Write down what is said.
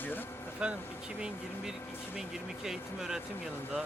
Efendim, 2021-2022 eğitim öğretim yılında